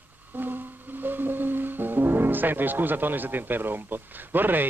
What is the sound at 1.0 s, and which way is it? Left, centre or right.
Speech, right.